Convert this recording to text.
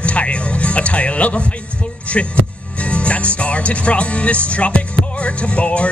Tale, a tale of a fateful trip that started from this tropic port aboard.